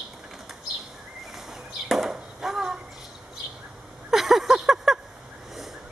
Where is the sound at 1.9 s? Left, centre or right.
Centre.